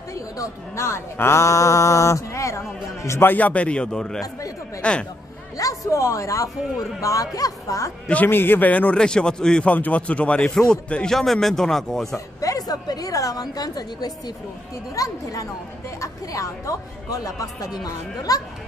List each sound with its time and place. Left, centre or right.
0.1 s a man's voice: left; by 5.0 s centre
5.6 s speech: left
8.1 s a man's voice: left; by 12.2 s centre
12.4 s speech: left